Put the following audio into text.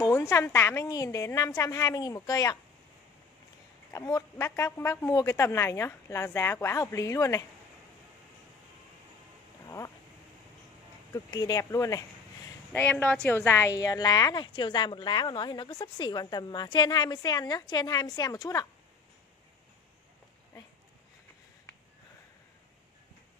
480.000 đến 520.000 một cây ạ. Các bác mua cái tầm này nhá, là giá quá hợp lý luôn này. Đó. Cực kỳ đẹp luôn này. Đây em đo chiều dài lá này, chiều dài một lá của nó thì nó cứ xấp xỉ khoảng tầm trên 20 cm nhá, trên 20 cm một chút ạ. Đây.